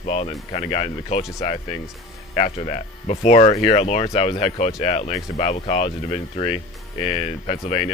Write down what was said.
And then kind of got into the coaching side of things after that. Before here at Lawrence, I was a head coach at Lancaster Bible College in Division III in Pennsylvania.